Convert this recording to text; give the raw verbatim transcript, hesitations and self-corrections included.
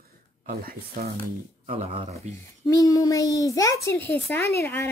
الحصان العربي. من مميزات الحصان العربي.